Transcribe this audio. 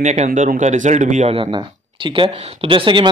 के अंदर उनका रिजल्ट भी आ जाना है। ठीक है, तो जैसे कि मैं